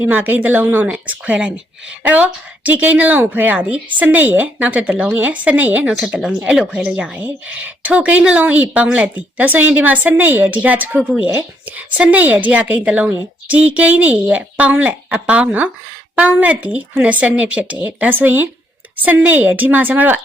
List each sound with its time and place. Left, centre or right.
0.0 s speech: right
5.9 s speech: centre